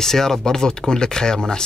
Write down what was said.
السيارة برضو تكون لك خيار مناسب.